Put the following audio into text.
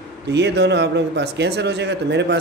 तो ये दोनों आप लोगों के पास कैंसिल हो जाएगा। तो मेरे पास।